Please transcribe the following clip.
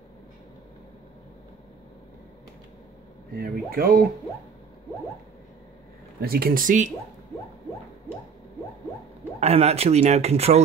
There we go. As you can see, I'm actually now controlling.